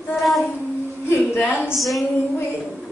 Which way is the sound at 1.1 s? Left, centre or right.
Left.